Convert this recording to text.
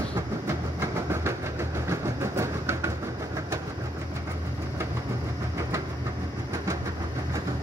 (no speech)